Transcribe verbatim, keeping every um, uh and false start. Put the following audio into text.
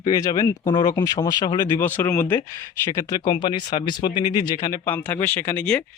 পেয়ে যাবেন। কোনো রকম সমস্যা হলে দুই বছরের মধ্যে সেক্ষেত্রে কোম্পানির সার্ভিস প্রতিনিধি যেখানে পাম্প থাকবে সেখানে গিয়ে।